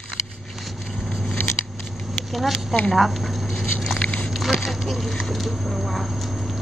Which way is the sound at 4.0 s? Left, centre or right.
Left.